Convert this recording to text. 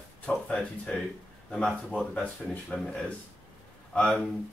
top 32, no matter what the best finish limit is.